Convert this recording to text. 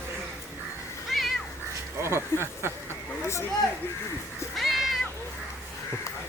Oh.